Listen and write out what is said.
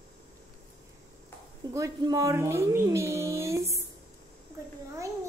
Good morning, Miss. Good morning.